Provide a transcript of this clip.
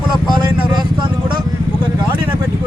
పాలైన రాష్ట్రాన్ని కూడా ఒక గాడిన పెట్టుకుని.